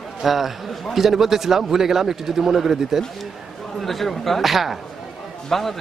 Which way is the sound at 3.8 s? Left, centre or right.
Centre.